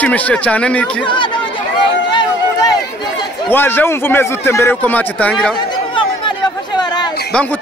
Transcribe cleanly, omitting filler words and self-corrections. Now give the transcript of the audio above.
Ushimishije cyane niki? Waje wumva umeze ute mbere yuko match itangira? Bangu.